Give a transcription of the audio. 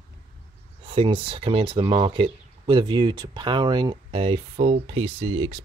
Things coming into the market with a view to powering a full PC.